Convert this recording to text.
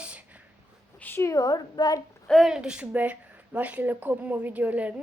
Ben öyle düşünmeye başladım kopma videolarını.